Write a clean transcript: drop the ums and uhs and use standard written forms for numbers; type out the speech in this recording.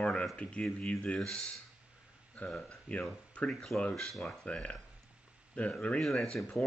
Enough to give you this, pretty close like that. The reason that's important.